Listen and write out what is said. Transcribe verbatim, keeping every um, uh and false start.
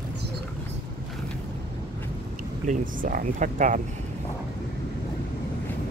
ลิงศาลพระการ